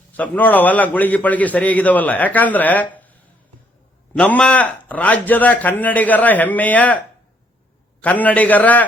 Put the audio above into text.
ಸ್ವಲ್ಪ ನೋಡವಲ್ಲ, ಗುಳಿಗೆ ಪಳಿಗೆ ಸರಿಯಾಗಿದಾವಲ್ಲ. ಯಾಕಂದ್ರೆ ನಮ್ಮ ರಾಜ್ಯದ ಕನ್ನಡಿಗರ ಹೆಮ್ಮೆಯ ಕನ್ನಡಿಗರ.